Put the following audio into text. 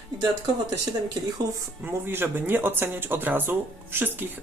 I dodatkowo te 7 kielichów mówi, żeby nie oceniać od razu wszystkich.